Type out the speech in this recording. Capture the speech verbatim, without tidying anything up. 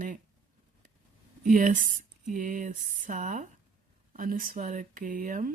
S A ಸ ಅನುಸ್ವಾರಕ್ಕೆ M.